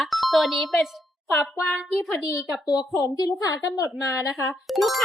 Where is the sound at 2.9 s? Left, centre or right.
Left.